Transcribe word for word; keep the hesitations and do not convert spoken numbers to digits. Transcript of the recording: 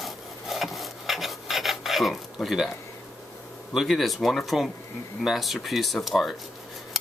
Boom, look at that. Look at this wonderful masterpiece of art.